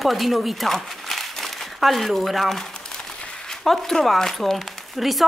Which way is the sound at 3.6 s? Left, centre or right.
Centre.